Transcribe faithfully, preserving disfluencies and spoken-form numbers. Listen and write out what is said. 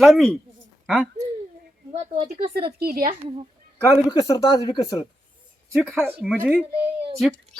मी हा. महत्वाची कसरत केली हा. काल बी कसरत, आज बी कसरत. चिक हा म्हणजे चिक.